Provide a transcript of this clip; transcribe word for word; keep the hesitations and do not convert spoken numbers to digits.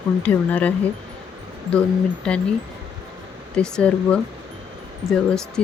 ठेवणार आहे. दोन मिनिटांनी ते सर्व व्यवस्थित.